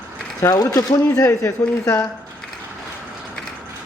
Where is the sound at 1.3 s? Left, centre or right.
Left.